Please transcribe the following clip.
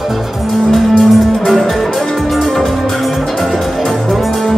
(no speech)